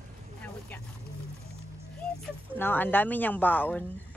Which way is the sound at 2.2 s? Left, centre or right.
Centre.